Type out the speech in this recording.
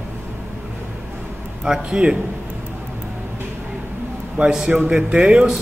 Aqui vai ser o details.